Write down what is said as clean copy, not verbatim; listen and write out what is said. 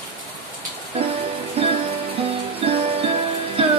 (no speech)